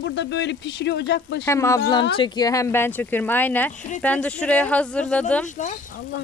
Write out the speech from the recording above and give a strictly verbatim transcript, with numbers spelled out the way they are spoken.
Burada böyle pişiriyor ocak başında. Hem ablam çekiyor hem ben çekiyorum aynen. Şuraya Ben de şuraya hazırladım. Hazırlamışlar.